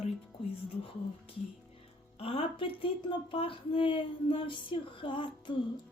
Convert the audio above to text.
Рибку із духовки. Апетитно пахне на всю хату.